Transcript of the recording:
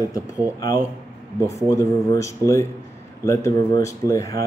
To pull out before the reverse split, let the reverse split happen.